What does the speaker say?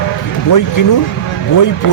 বই কিনুন, বই।